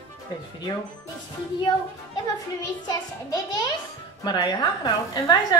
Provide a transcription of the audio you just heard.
Deze video. Deze video. Ik ben Fluïtjes en dit is Marije Hagenau. En wij zijn